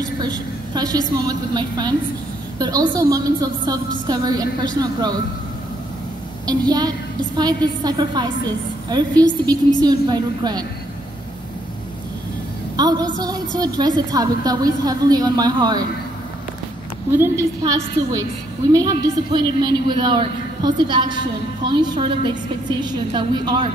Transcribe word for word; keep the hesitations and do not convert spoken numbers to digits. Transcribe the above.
Precious moments with my friends, but also moments of self-discovery and personal growth. And yet, despite these sacrifices, I refuse to be consumed by regret. I would also like to address a topic that weighs heavily on my heart. Within these past two weeks, we may have disappointed many with our positive action, falling short of the expectation that we are.